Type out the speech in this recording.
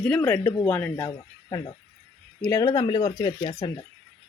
ഇതിലും റെഡ് പൂവാണ് ഉണ്ടാവുക. കണ്ടോ, ഇലകൾ തമ്മിൽ കുറച്ച് വ്യത്യാസമുണ്ട്.